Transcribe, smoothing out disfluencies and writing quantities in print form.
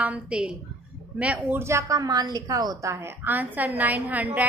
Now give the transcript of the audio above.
तेल में ऊर्जा का मान लिखा होता है। आंसर 900।